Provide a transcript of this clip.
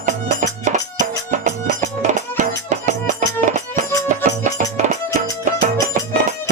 (no speech)